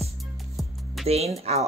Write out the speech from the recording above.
Then I'll